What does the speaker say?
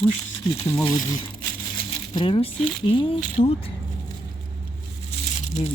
Ось скільки молодих приростів. І тут.